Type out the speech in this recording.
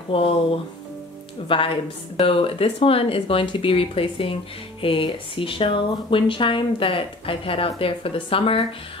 Tranquil vibes. So this one is going to be replacing a seashell windchime that I've had out there for the summer.